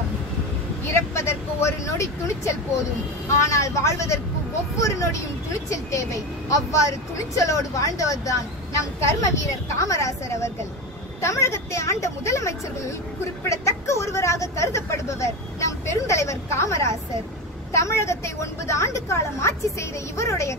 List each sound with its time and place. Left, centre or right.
0.8 s speech: left